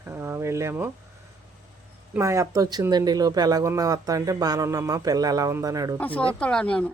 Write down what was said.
వెళ్ళాము. మా అత్త వచ్చిందండి. లోపు ఎలాగున్నావు అత్త అంటే బాగానే ఉన్నామ్మా, పిల్ల ఎలా ఉందని అడుగుతుంది. చూస్తలా నేను.